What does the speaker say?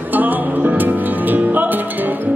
Oh, oh.